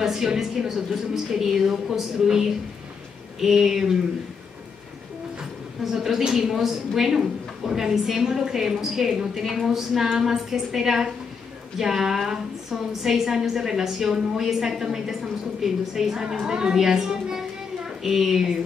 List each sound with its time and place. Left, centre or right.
0.0 s a woman's voice: centre
5.9 s a woman's voice: centre